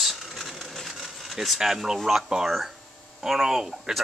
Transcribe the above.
It's Admiral Rockbar. Oh no, it's a